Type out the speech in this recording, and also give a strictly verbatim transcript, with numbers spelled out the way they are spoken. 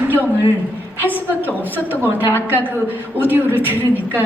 존경을 할 수밖에 없었던 것 같아요. 아까 그 오디오를 들으니까.